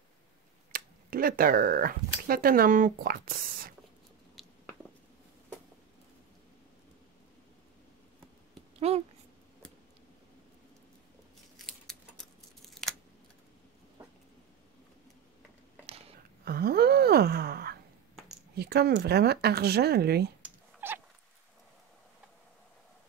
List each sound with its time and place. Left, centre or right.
0.7 s speech: right
8.7 s a sound: right
11.5 s scissors: centre
16.4 s gasp: right
18.5 s speech: right
20.4 s cat: centre